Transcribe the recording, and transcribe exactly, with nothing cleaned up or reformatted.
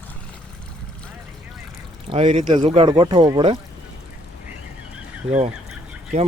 આવી રીતે જુગાડ ગોઠવવો પડે. જો કેમ.